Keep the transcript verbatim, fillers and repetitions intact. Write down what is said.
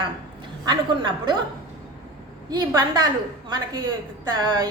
అనుకున్నప్పుడు ఈ బంధాలు మనకి.